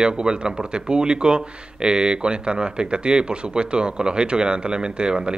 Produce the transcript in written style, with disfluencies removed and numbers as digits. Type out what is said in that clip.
Ocupa el transporte público con esta nueva expectativa y por supuesto con los hechos que lamentablemente de vandalismo.